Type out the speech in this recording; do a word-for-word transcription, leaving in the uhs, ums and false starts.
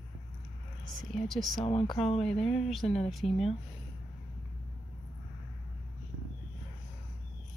See, I just saw one crawl away. There's another female.